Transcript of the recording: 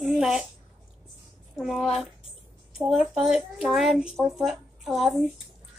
But I'm all 4'9", 4'11".